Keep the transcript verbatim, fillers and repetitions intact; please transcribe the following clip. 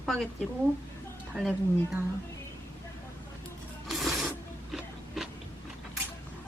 스파게티로 달래봅니다.